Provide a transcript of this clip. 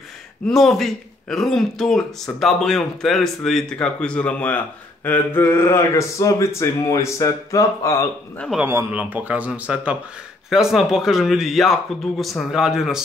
Novi room tour sa W-om, hteli ste da vidite kako izgleda moja draga sobica i moj setup, a ne moram odmah da vam pokazujem setup. Htio sam da vam pokažem, ljudi, jako dugo sam radio na